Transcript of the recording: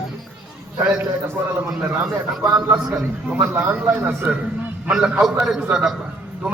शाळेतल्या एका पोराला म्हणलं, राम्या, डब्बा आणलास का नाही? तो म्हणला, आणलाय ना सर. म्हणलं, खाऊ का रे तुझा डब्बा? तो.